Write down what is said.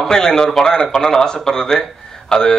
கம்பெனியில் இன்னொரு படம் எனக்கு பண்ணணும்னு ஆசைப்படுறது அது.